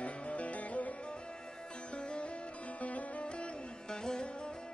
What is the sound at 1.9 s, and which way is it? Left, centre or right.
Sitar, left.